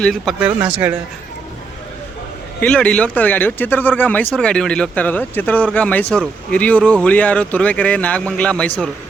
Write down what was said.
ಇಲ್ಲಿ ಪಕ್ಕದ ಇರೋದು ನಾಶ ಗಾಡಿ. ಇಲ್ಲಿ ನೋಡಿ, ಇಲ್ಲಿ ಹೋಗ್ತದೆ ಗಾಡಿ. ಚಿತ್ರದುರ್ಗ ಮೈಸೂರು ಗಾಡಿ ನೋಡಿ ಇಲ್ಲಿ ಹೋಗ್ತಾ ಇರೋದು. ಚಿತ್ರದುರ್ಗ ಮೈಸೂರು, ಹಿರಿಯೂರು, ಹುಳಿಯಾರು, ತುರುವೇಕೆರೆ, ನಾಗಮಂಗಲ, ಮೈಸೂರು.